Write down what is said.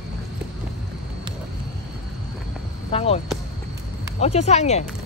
Sang rồi. Ơ, chưa sang nhỉ?